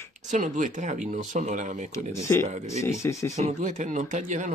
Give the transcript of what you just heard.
Sono due travi, non sono lame quelle delle spade, vedi? Sono due, non taglieranno.